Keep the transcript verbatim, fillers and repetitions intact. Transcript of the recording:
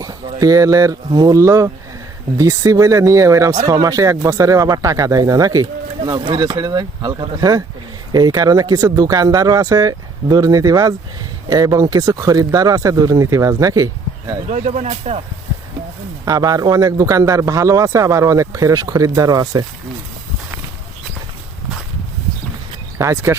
তেলের মূল্য দিচ্ছি বলে নিয়ে ওইরকম ছ মাসে এক বছরে আবার টাকা দেয় না নাকি? না, ঘুরে ছেড়ে যায় হালকা। হ্যাঁ, এই কারণে কিছু দোকানদারও আছে দুর্নীতিবাজ এবং কিছু খরিদ্দারও আছে দুর্নীতিবাজ নাকি? হ্যাঁ। আবার অনেক দোকানদার ভালো আছে, আবার অনেক ফেরস খরিদ্দারও আছে। আজকে।